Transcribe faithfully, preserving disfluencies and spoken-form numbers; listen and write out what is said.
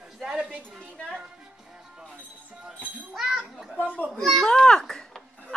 Is that a big peanut? Bumblebee. Look!